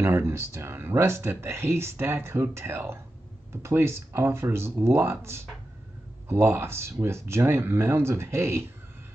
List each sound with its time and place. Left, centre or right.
0.0 s speech: right